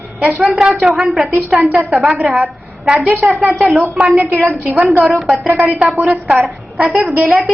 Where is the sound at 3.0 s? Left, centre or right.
Right.